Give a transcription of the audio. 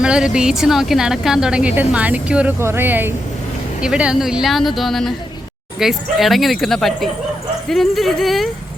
നമ്മളൊരു ബീച്ച് നോക്കി നടക്കാൻ തുടങ്ങിയിട്ട് മണിക്കൂർ കുറേയായി. ഇവിടെ ഒന്നും ഇല്ലാന്ന് തോന്നണ്. ഗൈസ്, ഇടങ്ങി നിൽക്കുന്ന പട്ടി. ഇതിനെന്തൊരിത്?